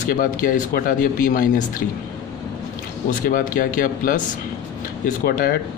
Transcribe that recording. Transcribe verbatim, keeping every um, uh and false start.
उसके बाद क्या इसको हटा दिया P minus three, उसके बाद क्या किया प्लस, इसको हटाया।